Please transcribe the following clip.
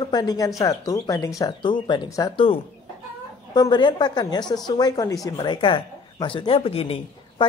Perbandingan 1:1:1. Pemberian pakannya sesuai kondisi mereka. Maksudnya begini,